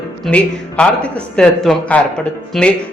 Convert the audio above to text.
ఆర్థిక స్థిరత్వం ఏర్పడుతుంది.